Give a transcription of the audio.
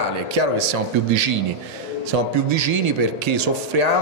È chiaro che siamo più vicini perché soffriamo.